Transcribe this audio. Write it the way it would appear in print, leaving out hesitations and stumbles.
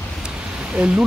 E.